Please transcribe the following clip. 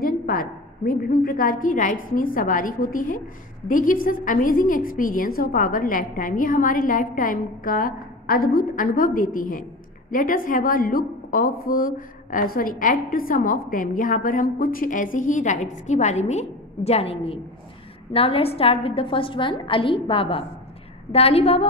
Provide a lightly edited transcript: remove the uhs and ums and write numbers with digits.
Park में विभिन्न प्रकार की राइड्स में सवारी होती है। They gives us amazing experience of our life time. ये हमारे लाइफ टाइम का अद्भुत अनुभव देती हैं। Let us have a look of sorry at some of them. यहाँ पर हम कुछ ऐसे ही राइड्स के बारे में जानेंगे। Now let's start with the first one, Ali Baba. The Ali Baba.